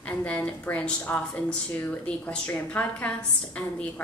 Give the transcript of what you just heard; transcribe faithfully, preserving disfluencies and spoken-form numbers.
and then branched off into the Equestrian Podcast and the